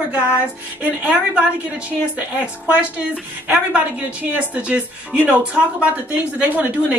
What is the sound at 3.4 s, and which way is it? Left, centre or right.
A woman's voice, right.